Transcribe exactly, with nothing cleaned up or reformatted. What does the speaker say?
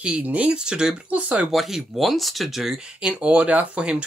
he needs to do, but also what he wants to do in order for him to